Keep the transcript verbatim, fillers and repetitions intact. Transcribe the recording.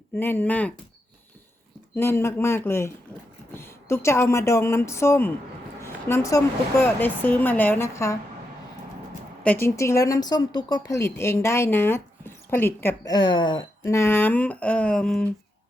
แน่นมาก แน่นมากๆเลย ตุ๊กจะเอามาดองน้ำส้ม น้ำส้มตุ๊กก็ได้ซื้อมาแล้วนะคะ แต่จริงๆแล้วน้ำส้มตุ๊กก็ผลิตเองได้นะ ผลิตกับเอ่อน้ำเอ่อ